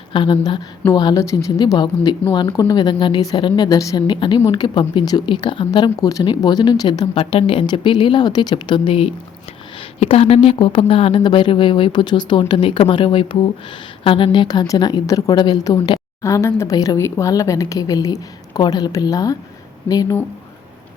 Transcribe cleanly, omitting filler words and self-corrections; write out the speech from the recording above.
ఆనంద, నువ్వు ఆలోచించింది బాగుంది. నువ్వు అనుకున్న విధంగా నీ శరణ్య దర్శన్ని హనీమూన్కి పంపించు. ఇక అందరం కూర్చుని భోజనం చేద్దాం పట్టండి అని చెప్పి లీలావతి చెప్తుంది. ఇక అనన్య కోపంగా ఆనంద భైరవి వైపు చూస్తూ ఉంటుంది. ఇక మరోవైపు అనన్య కాంచన ఇద్దరు కూడా వెళ్తూ ఉంటే ఆనంద భైరవి వాళ్ళ వెనకే వెళ్ళి, కోడల పిల్ల, నేను